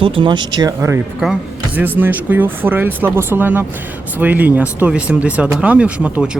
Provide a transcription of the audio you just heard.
Тут у нас ще рибка зі знижкою, форель слабосолена. Своя лінія 180 грамів, шматочок.